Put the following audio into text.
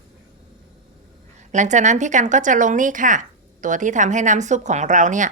หลังจากนั้นพี่กันก็จะลงนี่ค่ะ ตัวที่ทำให้น้ำซุปของเราเนี่ย